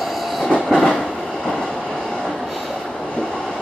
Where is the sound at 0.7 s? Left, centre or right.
Centre.